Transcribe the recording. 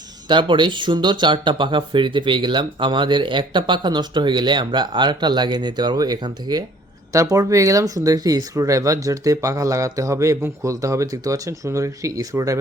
তারপরে সুন্দর চারটা পাখা ফ্রিতে পেয়ে গেলাম। আমাদের একটা পাখা নষ্ট হয়ে গেলে আমরা আর একটা লাগিয়ে নিতে পারবো এখান থেকে। তারপর পেয়ে গেলাম সুন্দর একটি স্ক্রুড্রাইভার, যেটাতে পাখা লাগাতে হবে এবং খুলতে হবে। দেখতে পাচ্ছেন সুন্দর একটি স্ক্রুড্রাইভার।